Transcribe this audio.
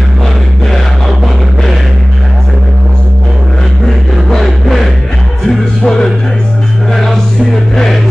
Hunt it down, I run it back. Take it across the border and bring it right back. Do this for the gangsters, now I'm seeing back.